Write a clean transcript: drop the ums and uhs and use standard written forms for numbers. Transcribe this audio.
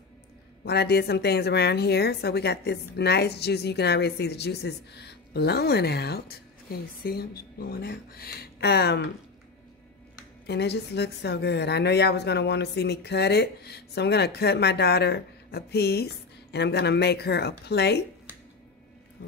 While I did some things around here. So we got this nice juice. You can already see the juices blowing out. Can you see them blowing out? And it just looks so good. I know y'all was gonna want to see me cut it. So I'm gonna cut my daughter a piece and I'm gonna make her a plate.